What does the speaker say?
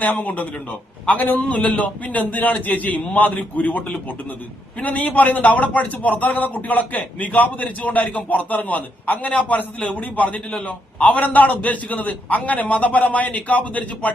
നിയമം കൊണ്ടുവന്നിട്ടുണ്ടോ? അങ്ങനെയൊന്നുമില്ലല്ലോ. പിന്നെ എന്തിനാണ് ചേച്ചി ഇമ്മാതിരി കുരുപൊട്ടൽ പൊട്ടുന്നത്? പിന്നെ നീ പറയുന്നുണ്ട് അവിടെ പഠിച്ച് പുറത്തിറങ്ങുന്ന കുട്ടികളൊക്കെ നിഖാബ് ധരിച്ചുകൊണ്ടായിരിക്കും പുറത്തിറങ്ങുവാന്ന്. അങ്ങനെ ആ പരസ്യത്തിൽ എവിടെയും പറഞ്ഞിട്ടില്ലല്ലോ. അവരെന്താണ് ഉദ്ദേശിക്കുന്നത്? അങ്ങനെ മതപരമായ നിഖാബ് ധരിച്ച്